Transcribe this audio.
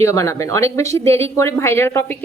বানাবেন। অনেক বেশি দেরি করে ভাইরাল টপিক।